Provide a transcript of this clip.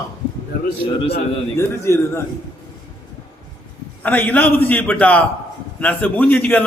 ஜர்ரு செய்யறது தான் அதிகம். ஆனால் இலாபத்து செய்யப்பட்டா நச மூஞ்சி.